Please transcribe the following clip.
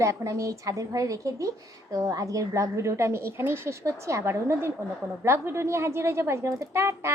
এখন আমি এই ছাদের ঘরে রেখে দিই। তো আজকের ব্লগ ভিডিওটা আমি এখানেই শেষ করছি। আবার অন্যদিন অন্য কোনো ব্লগ ভিডিও নিয়ে হাজির হয়ে যাবো। আজকের মতো টাটা।